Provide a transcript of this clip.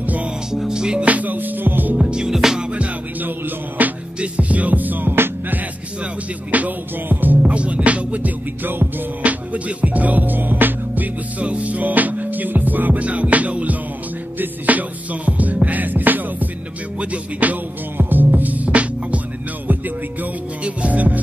Wrong. We were so strong, unified, but now we no longer. This is your song. Now ask yourself, where did we go wrong? I wanna know, where did we go wrong? Where did we go wrong? We were so strong, unified, but now we no longer. This is your song. Now ask yourself in the mirror, where did we go wrong? I wanna know, where did we go wrong? It was simple.